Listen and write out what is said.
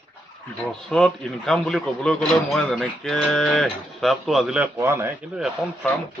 বছৰত ইনকাম বুলি ক'বলৈ গ'লে মই যেনেকৈ হিচাপটো আজিলৈকে কৰা নাই, কিন্তু এখন ফাৰ্ম।